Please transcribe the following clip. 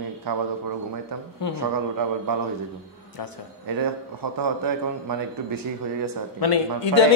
খাওয়া দাওয়ার পরে ঘুমাইতাম, সকাল উঠে আবার ভালো হয়ে যেত। আচ্ছা, এটা হতে হতে এখন মানে একটু বেশি হয়ে গেছে আর কি। মানে ইদানিং।